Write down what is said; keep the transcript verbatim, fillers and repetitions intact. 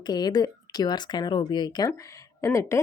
ഏത് Q R സ്കാനറും ഉപയോഗിക്കാം. എന്നിട്ട്.